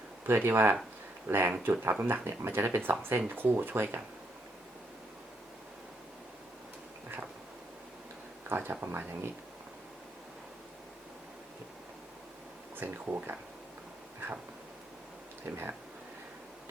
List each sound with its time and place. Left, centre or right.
0.3 s speech: right
8.4 s speech: right
12.7 s speech: right
15.4 s speech: right